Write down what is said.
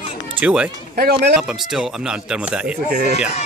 Two-way. Hey, go, Millie. Up, I'm not done with that yet. Okay. Yeah.